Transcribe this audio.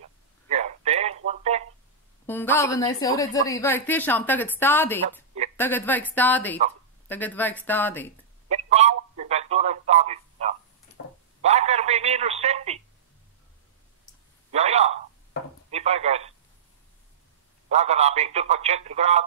Jā, te un te. Un galvenais jau redz arī vajag tiešām tagad stādīt. Tagad vajag stādīt. Tagad vajag stādīt. Bet augsti, bet tur ir stādīt, jā. Vakar bija -7. Jā. Bija baigais. Raganā bija tur pat 4 grādi.